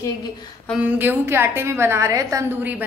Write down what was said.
हम गेहूं के आटे में बना रहे हैं तंदूरी।